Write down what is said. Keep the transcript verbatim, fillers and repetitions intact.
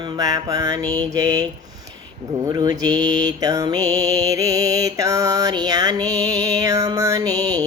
બાપાની જય. ગુરુજી તમે રે તર્યાને અમને.